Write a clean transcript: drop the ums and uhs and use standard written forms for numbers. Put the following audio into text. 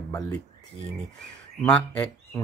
Ballettini, ma è un